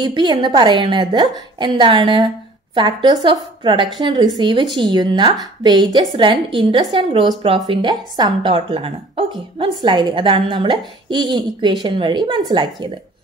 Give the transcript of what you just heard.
P എന്ന് പറയണത് എന്താണ്? Factors of production receive ചെയ്യുന്ന wages, rent, interest and gross പ്രോഫിറ്റിന്റെ some ടോട്ടലാണ്. Okay, മനസ്സിലായില്ലേ? അതാണ് നമ്മൾ ഈ ഇക്വേഷൻ വഴി മനസ്സിലാക്കിയത്.